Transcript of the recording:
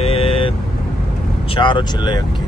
4:41.